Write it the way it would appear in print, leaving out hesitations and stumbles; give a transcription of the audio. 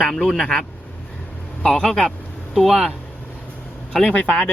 ตามรุ่นนะครับ ต่อเข้ากับตัว คันเร่งไฟฟ้าเดิม